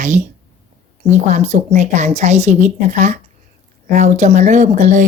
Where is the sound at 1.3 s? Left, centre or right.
Right.